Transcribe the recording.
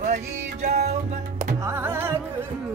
वही जाओ। आँख।